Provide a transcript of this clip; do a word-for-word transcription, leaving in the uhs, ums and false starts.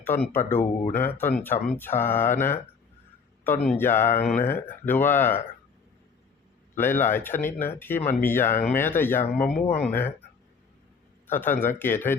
ต้นประดู่นะ ต้นฉำฉานะ ต้นยางนะ หรือว่า หลาย ๆ ชนิดนะ ที่มันมียางแม้แต่ยางมะม่วงนะ ถ้าท่านสังเกตให้